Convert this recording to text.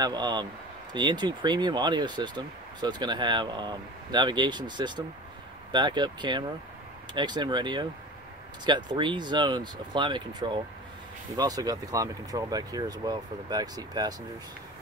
Have the Entune Premium audio system, so it's going to have navigation system, backup camera, XM radio. It's got 3 zones of climate control. You've also got the climate control back here as well for the back seat passengers.